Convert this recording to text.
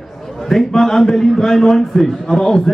Denkt mal an Berlin 93, aber auch